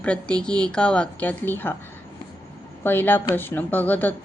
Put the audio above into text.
प्रत्येकी एका वाक्यात लिहा. पहिला प्रश्न, भगदत्त.